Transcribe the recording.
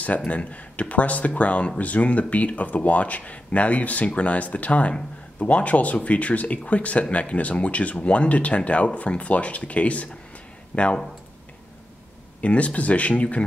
Set and then depress the crown, resume the beat of the watch. Now you've synchronized the time. The watch also features a quickset mechanism, which is one detent out from flush to the case. Now, in this position, you can